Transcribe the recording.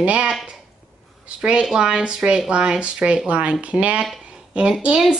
Connect, straight line, straight line, straight line, connect. And in